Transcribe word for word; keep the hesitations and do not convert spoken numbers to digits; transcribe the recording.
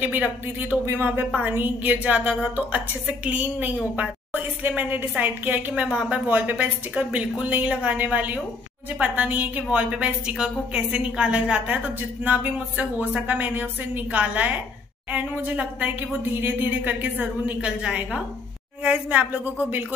भी रखती थी तो भी वहाँ पे पानी गिर जाता था, तो अच्छे से क्लीन नहीं हो पाता। तो इसलिए मैंने डिसाइड किया है कि मैं वहाँ पर वॉलपेपर स्टिकर बिल्कुल नहीं लगाने वाली हूँ। मुझे पता नहीं है कि वॉलपेपर स्टिकर को कैसे निकाला जाता है, तो जितना भी मुझसे हो सका मैंने उसे निकाला है एंड मुझे लगता है कि वो धीरे धीरे करके ज़रूर निकल जाएगा। गाइज मैं आप लोगों को बिल्कुल।